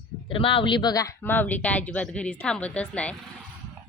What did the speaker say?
तर माऊली बघा, माऊली काय अजिबात घरीच थांबतच नाही.